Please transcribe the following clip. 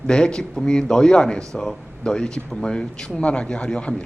내 기쁨이 너희 안에서 너희 기쁨을 충만하게 하려 함이라.